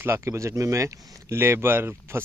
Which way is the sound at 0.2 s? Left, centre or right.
Right.